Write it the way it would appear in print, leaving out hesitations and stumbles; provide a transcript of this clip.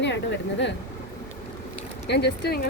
ഇങ്ങനെയാട്ടോ വരുന്നത്. ഞാൻ ജസ്റ്റ് നിങ്ങൾ.